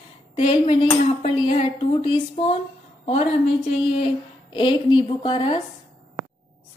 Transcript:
तेल मैंने यहाँ पर लिया है 2 टीस्पून और हमें चाहिए 1 नींबू का रस।